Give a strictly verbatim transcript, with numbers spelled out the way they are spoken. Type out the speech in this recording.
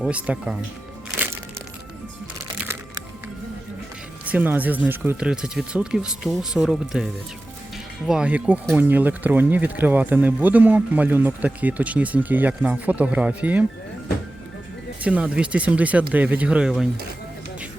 Ось така. Ціна зі знижкою тридцять відсотків сто сорок дев'ять. Ваги кухонні електронні відкривати не будемо. Малюнок такий точнісінький, як на фотографії. Ціна двісті сімдесят дев'ять гривень.